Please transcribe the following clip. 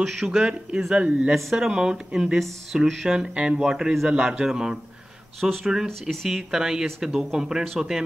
Sugar is a lesser amount in this solution and water is a larger amount. So students, इसी तरह ये इसके दो components होते हैं।